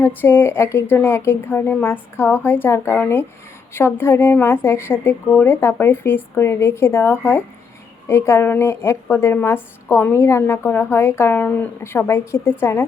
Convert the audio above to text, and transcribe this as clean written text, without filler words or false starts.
হচ্ছে এক একজনে এক এক ধরনের মাছ খাওয়া হয়, যার কারণে সব ধরনের মাছ একসাথে করে তারপরে ফ্রিজ করে রেখে দেওয়া হয়। এই কারণে এক পদের মাছ কমই রান্না করা হয়, কারণ সবাই খেতে চায় না।